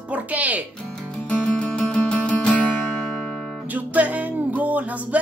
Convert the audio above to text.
¿Por qué? Yo tengo las